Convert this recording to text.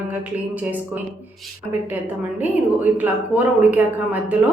Clean చేసుకొని పెట్టేద్దామండి. ఇట్లా కూర ఉడికాక మధ్యలో.